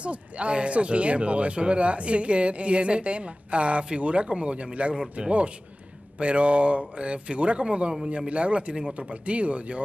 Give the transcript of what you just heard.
A su tiempo. Eso es verdad. Sí, y que tiene a figuras como doña Milagros Ortiz Bosch. Pero figuras como doña Milagros las tienen otro partido. Yo